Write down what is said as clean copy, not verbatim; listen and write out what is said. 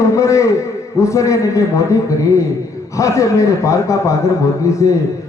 ઉંમરે ઉછેરી મેં મોટી કરી. આજે મેં એને પારકા પાદર મોકલી છે.